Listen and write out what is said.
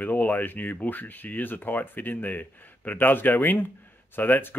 With all those new bushes, she is a tight fit in there. But it does go in, so that's good.